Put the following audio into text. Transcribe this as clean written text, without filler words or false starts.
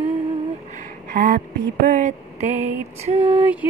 Happy birthday to you.